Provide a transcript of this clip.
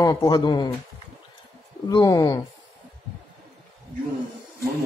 Uma porra de um.